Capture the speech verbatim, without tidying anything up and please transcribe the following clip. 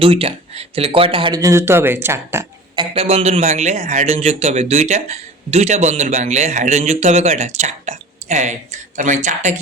দুইটা। তাহলে কয়টা হাইড্রোজেন যুক্ত হবে? চারটা। একটা বন্ধন ভাঙলে হাইড্রোজেন যুক্ত হবে দুইটা, দুইটা বন্ধন ভাঙলে হাইড্রোজেন যুক্ত হবে কয়টা? চারটা। এই তার মানে চারটা।